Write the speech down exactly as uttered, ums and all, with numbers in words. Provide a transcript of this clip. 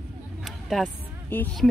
Dass ich